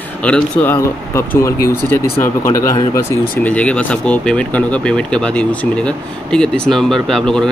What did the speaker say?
अगर दोस्तों PUBG mobile की यूसी चाहिए तो इस नंबर पर कॉन्टैक्ट करना, 100% यूसी मिल जाएगी। बस आपको पेमेंट करना होगा, पेमेंट के बाद ही यूसी मिलेगा, ठीक है। तो इस नंबर पर आप लोग।